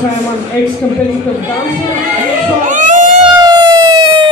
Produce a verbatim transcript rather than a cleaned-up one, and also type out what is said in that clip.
I am an ex-competitive dancer. So.